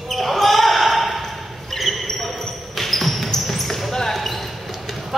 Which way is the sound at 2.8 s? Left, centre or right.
Centre.